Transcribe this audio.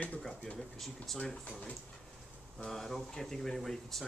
Paper copy of it, because you could sign it for me. I can't think of any way you could sign.